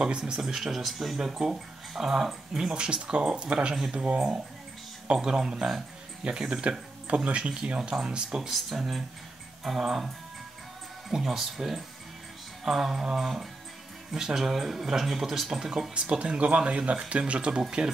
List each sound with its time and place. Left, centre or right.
0.0 s speech: right
0.5 s speech: centre
1.1 s speech: centre
8.4 s speech: centre
15.9 s speech: right